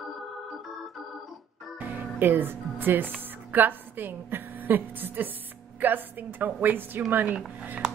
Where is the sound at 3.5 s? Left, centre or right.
Right.